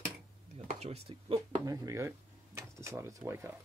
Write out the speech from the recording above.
The other joystick. Oh, no, here we go. It's decided to wake up.